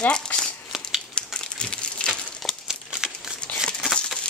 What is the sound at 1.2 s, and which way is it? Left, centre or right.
Crushing, left.